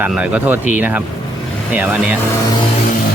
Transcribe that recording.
สั่นหน่อยก็โทษทีนะครับ เนี่ยวันนี้